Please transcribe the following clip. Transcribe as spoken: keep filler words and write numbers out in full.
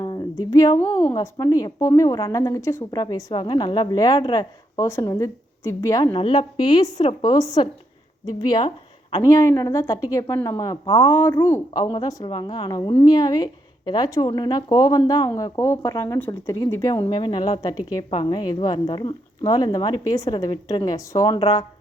திவ்யாவும் உங்கள் ஹஸ்பண்டும் எப்போவுமே ஒரு அண்ணன் தங்கச்சி சூப்பராக பேசுவாங்க. நல்லா விளையாடுற பர்சன் வந்து திவ்யா, நல்லா பேசுகிற பர்சன் திவ்யா. அநியாயம் நடந்தால் தட்டி கேட்பேன்னு நம்ம பாரு அவங்க தான் சொல்லுவாங்க. ஆனால் உண்மையாகவே ஏதாச்சும் ஒன்றுனா கோவம் தான், அவங்க கோவப்படுறாங்கன்னு சொல்லி தெரியும். திவ்யா உண்மையாகவே நல்லா தட்டி கேட்பாங்க எதுவாக இருந்தாலும். முதல்ல இந்த மாதிரி பேசுகிறத விட்டுருங்க சோன்றா.